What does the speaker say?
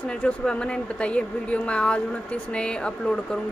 ने जो सुबह मैंने बताई है वीडियो मैं आज 29 ने अपलोड करूँगी।